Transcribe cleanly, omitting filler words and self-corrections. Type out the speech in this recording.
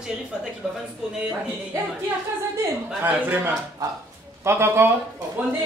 Shérif ataki bavandi sikoyo na ye. Kia casa dele. Ah, vraiment. Kokoko.